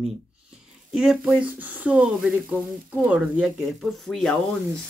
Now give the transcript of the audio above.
Y después sobre Concordia, que después fui a Once.